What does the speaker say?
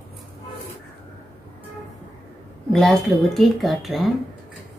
கிளாஸில் ஊற்றி காட்டுறேன்.